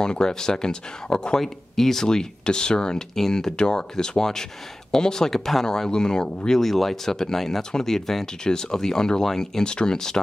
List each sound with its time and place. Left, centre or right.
0.0 s speech: left
1.4 s speech: centre
2.0 s speech: left
6.6 s speech: centre
7.2 s speech: centre
8.5 s speech: left